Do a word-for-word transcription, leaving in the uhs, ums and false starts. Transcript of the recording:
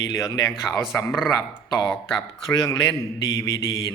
เหลืองแดงขาวสำหรับต่อกับเครื่องเล่น ดี วี ดี.